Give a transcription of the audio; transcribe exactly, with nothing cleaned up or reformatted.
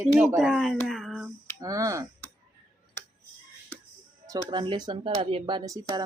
ન કરાય. સીતારામ. હા, છોકરાને લેસન કરાવીએ, બાને સીતારામ.